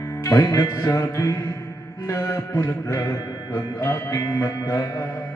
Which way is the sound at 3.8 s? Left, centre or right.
Left.